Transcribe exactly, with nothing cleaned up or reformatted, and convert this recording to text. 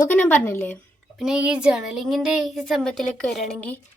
ഇതൊക്കെ ഞാൻ പറഞ്ഞില്ലേ. പിന്നെ ഈ ജേർണലിങ്ങിന്റെ ഈ സംഭവത്തിലേക്ക് വരികയാണെങ്കിൽ.